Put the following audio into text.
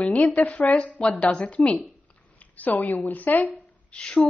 Need the phrase, what does it mean? So you will say, شو.